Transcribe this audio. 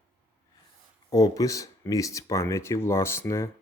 Опис місць пам'яті, власне.